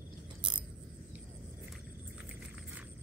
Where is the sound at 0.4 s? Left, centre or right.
Centre.